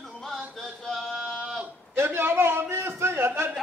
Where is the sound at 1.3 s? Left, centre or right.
Centre.